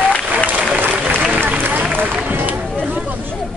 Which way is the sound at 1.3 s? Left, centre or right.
Right.